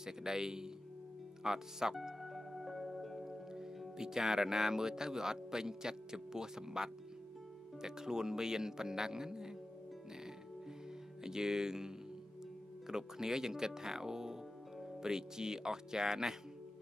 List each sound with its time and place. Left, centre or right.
0.0 s speech: centre
2.2 s music: centre
4.0 s speech: centre
11.2 s speech: centre